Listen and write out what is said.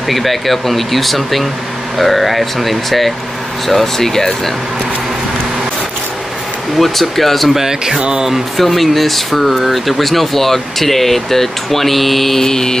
Pick it back up when we do something, or I have something to say. So I'll see you guys then. What's up, guys? I'm back. Filming this for, there was no vlog today, the 20.